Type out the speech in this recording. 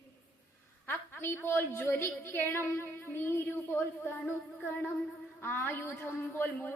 അഗ്നി പോൽ ജ്വലിക്കണം, നീരുപോൽ തണുക്കണം, ആയുധം പോൽ.